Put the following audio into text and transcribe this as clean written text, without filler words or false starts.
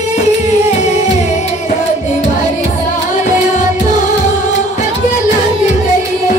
ਏ, ਉਹਦੀ ਵਾਰੀ ਸਾਰਿਆਂ ਤੋਂ ਅੱਗੇ ਲੰਘ ਗਈ।